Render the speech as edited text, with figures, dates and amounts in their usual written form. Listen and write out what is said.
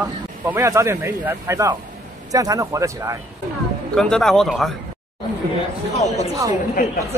我们要找点美女来拍照，这样才能火得起来。跟着大伙走哈。